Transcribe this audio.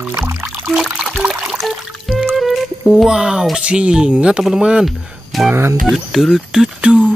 Wow, singa teman-teman. Mantap.